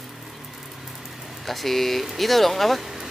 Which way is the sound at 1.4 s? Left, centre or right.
Centre.